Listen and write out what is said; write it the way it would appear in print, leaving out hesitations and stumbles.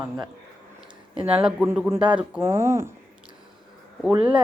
இது நல்லா குண்டு குண்டாக இருக்கும். உள்ளே.